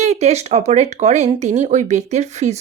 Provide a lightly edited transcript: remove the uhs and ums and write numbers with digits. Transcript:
এই test operate করেন তিনি ওই ব্যক্তির।